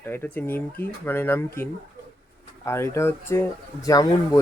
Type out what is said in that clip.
এটা হচ্ছে নিমকি মানে নামকিন, আর এটা হচ্ছে জামুন।